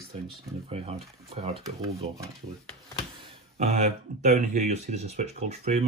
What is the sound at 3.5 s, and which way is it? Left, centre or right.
Speech, right.